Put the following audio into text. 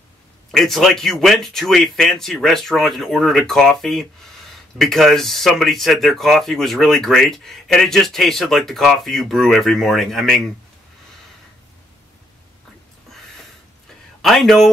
It's like you went to a fancy restaurant and ordered a coffee because somebody said their coffee was really great, and it just tasted like the coffee you brew every morning. I mean, I know